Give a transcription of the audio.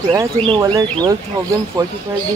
Crash होने वाला है 12,045।